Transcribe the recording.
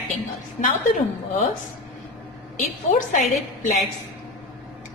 Rectangles. Now the rhombus, a four-sided plates.